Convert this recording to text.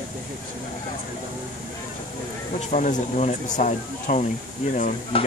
How much fun is it doing it beside Tony? You know, you